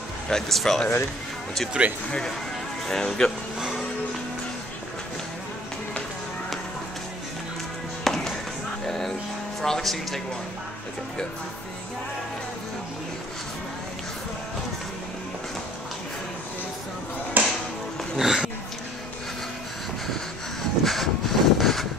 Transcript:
Practice frolic. All right, ready? 1, 2, 3. Here we go. And we go. And frolic scene, take one. Okay, go.